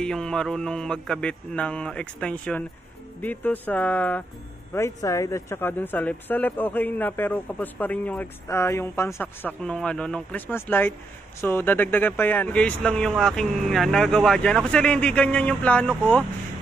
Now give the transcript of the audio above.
Yung marunong magkabit ng extension dito sa right side at saka dun sa left. Sa left okay na, pero kapos pa rin yung pansaksak nung Christmas light. So dadagdagan pa yan. Guys lang yung aking nagawa dyan. Ako sila hindi ganyan yung plano ko.